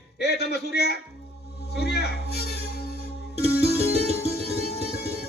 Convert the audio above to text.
ಏ ತಮ್ಮ ಸೂರ್ಯ, ಸೂರ್ಯ.